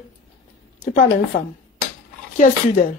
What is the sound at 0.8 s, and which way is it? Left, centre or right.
Speech, left.